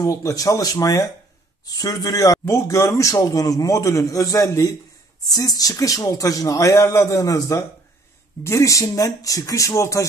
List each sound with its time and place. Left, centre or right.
0.0 s speech: left
1.7 s speech: left
2.4 s a man's voice: left
8.8 s a man's voice: left